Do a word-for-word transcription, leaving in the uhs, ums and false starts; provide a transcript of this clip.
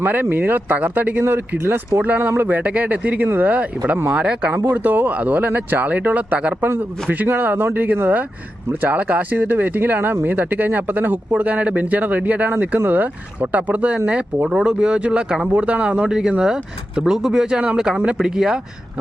മരെ മീനുകൾ തകർത്തടിക്കുന്ന ഒരു കിടിലൻ സ്പോട്ടിലാണ് നമ്മൾ വേട്ടയ്ക്കായിട്ട് എത്തിയിരിക്കുന്നത്. ഇവിടെ മാര കണമ്പ് കൊടുത്തോ, അതുപോലെ തന്നെ ചാളയിട്ടുള്ള തകർപ്പൻ ഫിഷിംഗാണ് നടന്നുകൊണ്ടിരിക്കുന്നത്. നമ്മൾ ചാള കാശ് ചെയ്തിട്ട് വെയിറ്റിങ്ങിലാണ്. മീൻ തട്ടിക്കഴിഞ്ഞാൽ അപ്പം തന്നെ ഹുക്ക് കൊടുക്കാനായിട്ട് ബെഞ്ചേട്ടൻ റെഡി ആയിട്ടാണ് നിൽക്കുന്നത്. തൊട്ടപ്പുറത്ത് തന്നെ പോൾ റോഡ് ഉപയോഗിച്ചുള്ള കണമ്പ് കൊടുത്താണ് നടന്നുകൊണ്ടിരിക്കുന്നത്. ത്രിബിൾ ഹുക്ക് ഉപയോഗിച്ചാണ് നമ്മൾ കണമ്പിനെ പിടിക്കുക.